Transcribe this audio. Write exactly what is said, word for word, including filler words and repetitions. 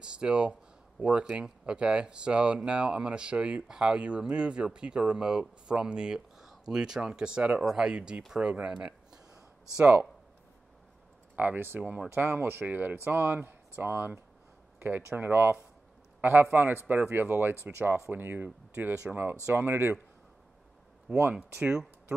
Still working, okay? So now I'm gonna show you how you remove your Pico remote from the Lutron Caseta, or how you deprogram it. So obviously one more time, we'll show you that it's on, it's on. Okay, turn it off. I have found it's better if you have the light switch off when you do this remote. So I'm gonna do one, two, three.